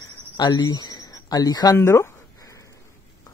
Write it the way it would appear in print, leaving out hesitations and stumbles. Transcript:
Alejandro.